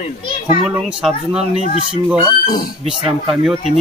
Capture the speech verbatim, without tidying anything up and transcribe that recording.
Khumulwng sub-zonal ni bisingo Bishram kamio tini.